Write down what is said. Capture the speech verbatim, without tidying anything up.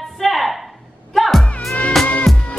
Set, go!